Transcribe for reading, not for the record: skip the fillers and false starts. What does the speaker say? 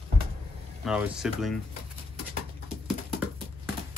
Now his sibling.